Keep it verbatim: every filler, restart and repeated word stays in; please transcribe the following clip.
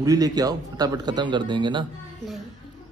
पूरी लेके आओ, फटाफट खत्म कर देंगे ना। नहीं।